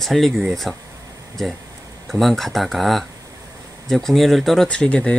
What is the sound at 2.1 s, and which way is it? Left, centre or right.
Speech, centre.